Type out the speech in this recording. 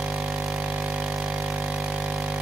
(no speech)